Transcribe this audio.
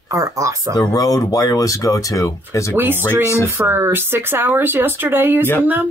Are awesome. The Rode Wireless Go 2 is a great system. We streamed for 6 hours yesterday using them.